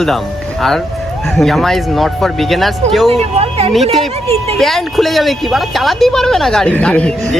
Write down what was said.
দাম। আর Yamaha is not for beginners. কেউ নিতে প্যান্ট খুলে যাবে কি বাড়া, চালাতেই পারবে না গাড়ি। গাড়ি।